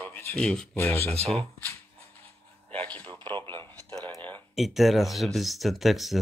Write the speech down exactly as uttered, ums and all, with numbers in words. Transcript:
I już pojawia się. Jaki był problem w terenie. I teraz, żeby ten tekst.